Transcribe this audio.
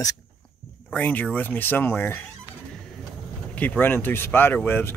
This ranger with me somewhere. I keep running through spider webs.